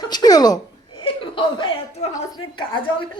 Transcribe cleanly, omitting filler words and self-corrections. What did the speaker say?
কি হলো? বাবা, এত হাসলে কাজ হবে।